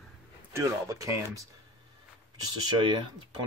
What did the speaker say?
Doing all the cams. Just to show you, there's plenty.